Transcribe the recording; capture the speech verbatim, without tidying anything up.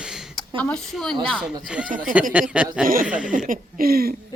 আমার শোন না।